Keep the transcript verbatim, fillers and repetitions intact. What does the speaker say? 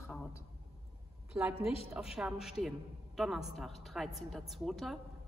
Bleib nicht auf Scherben stehen. Donnerstag, dreizehnter zweiter.